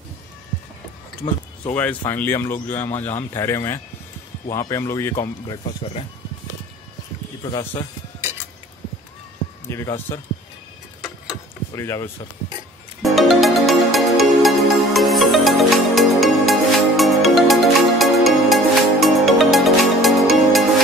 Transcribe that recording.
So guys finally हम लोग जो है वहाँ जहाँ हम ठहरे हुए हैं वहाँ पे हम लोग ये ब्रेकफास्ट कर रहे हैं। ये प्रकाश सर, ये विकास सर और ये जावेद सर।